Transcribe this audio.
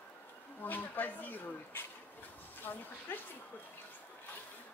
Он позирует. А у них открыт переход?